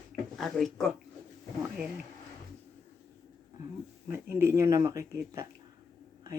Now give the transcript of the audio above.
Aroy ko. O, ayan. Hindi nyo na makikita.